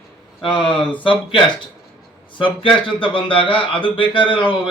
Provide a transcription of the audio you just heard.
ಸಬ್ caste ಅಂತ ಬಂದಾಗ ಅದು ಬೇಕಾದ್ರೆ ನಾವು.